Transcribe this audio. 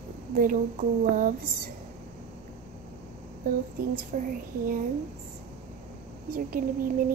Little gloves, little things for her hands. These are going to be mini.